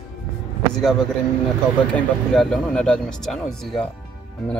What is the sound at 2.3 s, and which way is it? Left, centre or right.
A man's voice, centre.